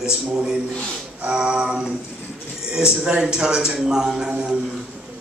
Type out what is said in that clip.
This morning. He's a very intelligent man and.